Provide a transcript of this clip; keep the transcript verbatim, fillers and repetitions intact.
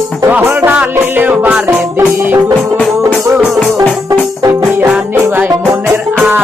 জল ডালিলেও বারে দ্বিগুণ, দিয়া নিবাই মনের।